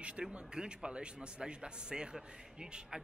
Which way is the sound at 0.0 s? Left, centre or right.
Right.